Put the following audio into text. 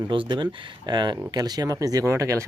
Dose দেবেন। Calcium আপনি যে কোনো একটা ক্যালসিয়াম।